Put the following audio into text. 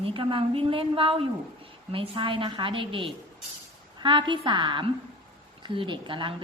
นี้กำลังวิ่งเล่นว่าวอยู่ ไม่ใช่นะคะเด็กๆ ภาพที่ 3 คือเด็กกำลัง